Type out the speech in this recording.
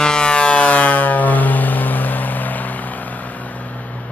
(no speech)